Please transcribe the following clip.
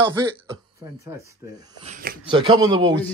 Outfit? Fantastic. So come on the walls.